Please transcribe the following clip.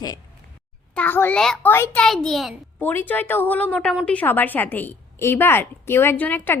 তাহলে ওইটাই দিয়েন। পরিচয় তো হলো মোটামুটি সবার সাথেই। এইবার কেউ একজন একটা।